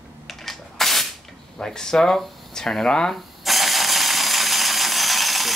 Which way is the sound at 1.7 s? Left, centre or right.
Centre.